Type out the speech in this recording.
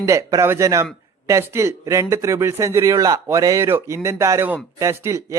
പ്രവചനം. ടെസ്റ്റിൽ 2 ട്രിപ്പിൾ സെഞ്ചുറിയുള്ള ഒരേയൊരു ഇന്ത്യൻ താരവും ടെസ്റ്റിൽ.